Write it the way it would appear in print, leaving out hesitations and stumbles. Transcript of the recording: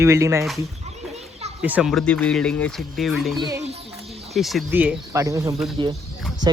Building नाही ती, ती समृद्धी बिल्डिंग आहे, सिद्धी बिल्डिंग आहे. ती सिद्धी आहे, पाठीमागे समृद्धी आहे.